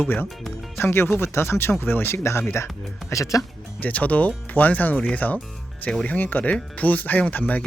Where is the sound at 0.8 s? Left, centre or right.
Left.